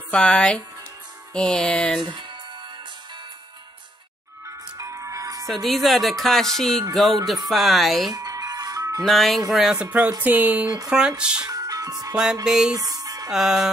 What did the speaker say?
Defy. And so these are the Kashi Go Defy, 9 grams of protein crunch. It's plant-based.